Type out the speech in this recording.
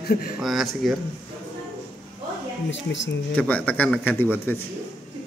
Asik ya. Missing. Coba tekan ganti what page.